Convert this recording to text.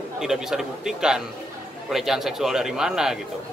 Tidak bisa dibuktikan pelecehan seksual dari mana gitu.